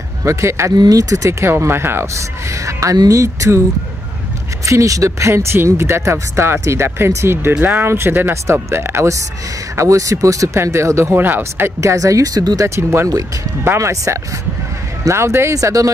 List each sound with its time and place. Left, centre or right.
0.2 s speech: right
0.7 s speech: right
1.5 s speech: right
2.6 s speech: right
4.6 s speech: right
11.1 s speech: right
11.8 s speech: right
15.6 s speech: right